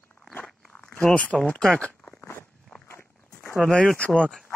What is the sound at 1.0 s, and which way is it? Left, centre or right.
Speech, left.